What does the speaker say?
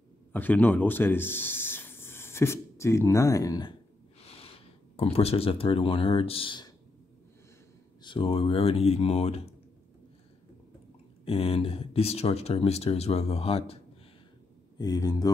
Actually, no, low side is 59. Compressors at 31 hertz. So we are in heating mode. And discharge thermistor is rather hot, even though.